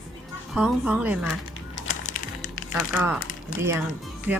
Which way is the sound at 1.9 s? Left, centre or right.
Left.